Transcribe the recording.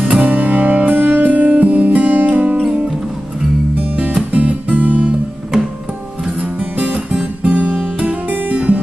(no speech)